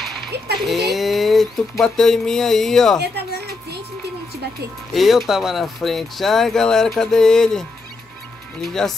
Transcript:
Ei, tu que bateu em mim aí, ó. Eu tava lá na frente, não tem como te bater. Eu tava na frente. Ai, galera, cadê ele? Ele já